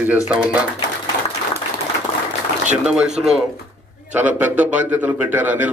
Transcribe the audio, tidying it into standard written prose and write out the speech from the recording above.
చేస్తా ఉన్నా. చిన్న వయసులో చాలా పెద్ద బాధ్యతలు పెట్టారు అనిల్.